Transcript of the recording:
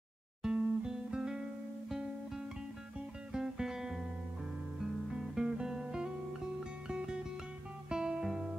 (no speech)